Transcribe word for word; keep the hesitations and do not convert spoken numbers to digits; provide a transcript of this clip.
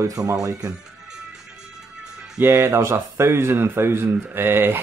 For my liking. Yeah, there's a thousand and thousand uh,